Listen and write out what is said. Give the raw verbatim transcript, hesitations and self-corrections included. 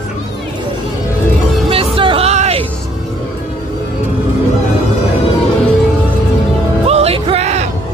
Mister Hyde! Holy crap!